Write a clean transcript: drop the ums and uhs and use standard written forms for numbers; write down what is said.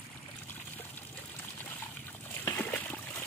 (no speech)